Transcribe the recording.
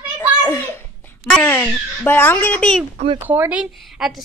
Turn. But I'm gonna be recording at the